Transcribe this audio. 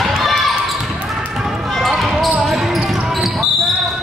Stop the ball, Abby.